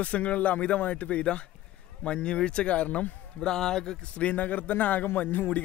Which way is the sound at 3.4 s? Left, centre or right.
Centre.